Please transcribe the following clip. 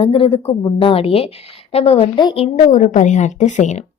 தொடங்குறதுக்கு முன்னாடியே நம்ம வந்து இந்த ஒரு பரிகாரத்தை செய்யணும்.